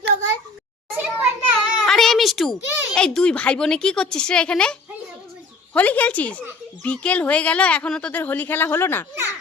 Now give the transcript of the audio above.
আরে মিষ্টু, এই দুই ভাই বোনে কি করছিস রে এখানে? হোলি খেলছিস? বিকেল হয়ে গেল, এখনো তোদের হোলি খেলা হলো না?